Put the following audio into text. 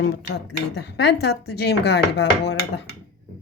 Bu tatlıyı da. Ben tatlıcıyım galiba bu arada.